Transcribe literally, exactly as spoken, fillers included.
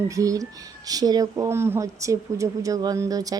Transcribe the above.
ভিড়, সেরকম হচ্ছে পুজো পুজো গন্ধ।